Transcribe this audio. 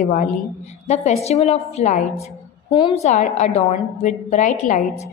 Diwali, the festival of lights. Homes are adorned with bright lights.